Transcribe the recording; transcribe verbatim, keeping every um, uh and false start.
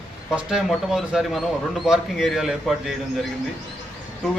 First time మొట్టమొదటిసారి మనం రెండు పార్కింగ్ ఏరియాలు ఏర్పాటు చేయడం జరిగింది. టూ.